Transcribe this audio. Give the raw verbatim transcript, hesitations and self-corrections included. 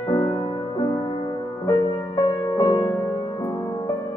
(no speech)